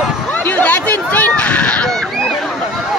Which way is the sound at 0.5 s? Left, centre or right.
Left.